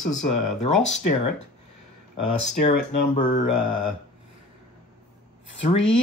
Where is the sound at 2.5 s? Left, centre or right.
Centre.